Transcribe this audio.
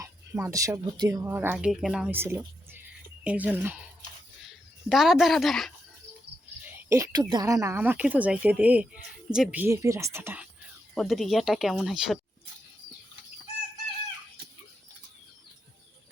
মাদ্রাসা ভর্তি হওয়ার আগে কেনা হয়েছিল, এই জন্য। দাঁড়া দাঁড়া দাঁড়া, একটু দাঁড়া না, আমাকে তো যাইতে দে। যে ভিআইপি রাস্তাটা, ওদের ইয়াটা কেমন হয়।